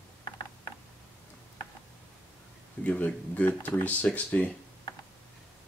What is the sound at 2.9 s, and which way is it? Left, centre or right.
Speech, left.